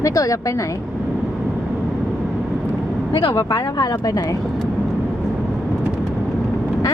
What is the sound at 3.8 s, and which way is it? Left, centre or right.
Speech, left.